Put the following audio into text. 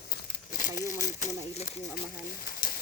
Sayo man mo na ilos yung amahan.